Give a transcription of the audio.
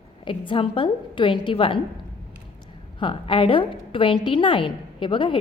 Example 21. हां, add 29. हे बघा, हे.